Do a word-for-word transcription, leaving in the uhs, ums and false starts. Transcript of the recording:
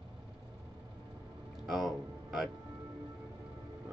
Oh, I.